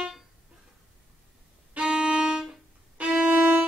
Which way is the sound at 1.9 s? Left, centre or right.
Centre.